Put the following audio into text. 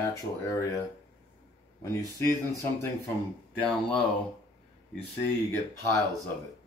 Natural area. When you season something from down low, you see you get piles of it.